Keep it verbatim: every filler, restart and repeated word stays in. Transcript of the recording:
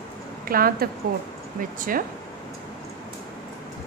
கிளாத்தை போ வச்சு.